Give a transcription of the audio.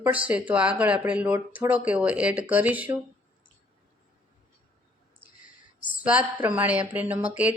પડશે તો આગળ આપણે લોટ થોડોક એવો એડ કરીશું. સ્વાદ પ્રમાણે આપણે નમક એડ.